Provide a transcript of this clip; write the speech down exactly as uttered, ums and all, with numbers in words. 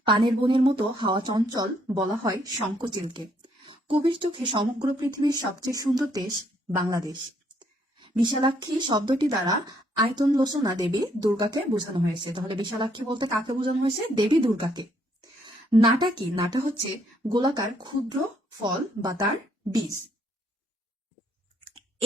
পানের বনের মতো হাওয়া চঞ্চল বলা হয় শঙ্খচিলকে। কবির চোখে সমগ্র পৃথিবীর সবচেয়ে সুন্দর দেশ বাংলাদেশ। বিশালাক্ষী শব্দটি দ্বারা আয়তনলোচনা দেবী দুর্গাকে বোঝানো হয়েছে। তাহলে বিশালাক্ষী বলতে কাকে বোঝানো হয়েছে? দেবী দুর্গাকে। নাটা কি? নাটা হচ্ছে গোলাকার ক্ষুদ্র ফল বা তার বীজ।